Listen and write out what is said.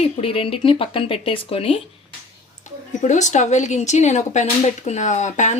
ఇప్పుడు ఈ రెండింటిని పక్కన పెట్టేసుకొని ఇప్పుడు స్టవ్ వెలిగించి నేను ఒక పెనం పెట్టుకున్న ప్యాన్.